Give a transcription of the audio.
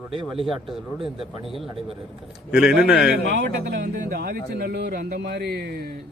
வழிகாட்டுதலோடு இந்த பணிகள் நடைபெற இருக்கிறது. இதுல என்னென்ன மாவட்டத்தில் வந்து இந்த ஆதிச்சநல்லூர் அந்த மாதிரி